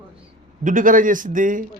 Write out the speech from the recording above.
దుడ్డు కర్ర ఏం చేసిద్ది?